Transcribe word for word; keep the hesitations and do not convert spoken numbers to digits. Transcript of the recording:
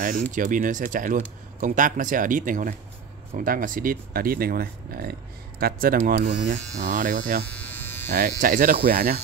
Đấy, đúng chiều pin nó sẽ chạy luôn. Công tắc nó sẽ ở đít này không này. Công tắc là sẽ đít ở đít này không này. Đấy, cắt rất là ngon luôn nhá. Đó, đây có thấy không? Đấy, chạy rất là khỏe nhá.